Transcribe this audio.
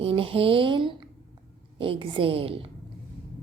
Inhale, exhale.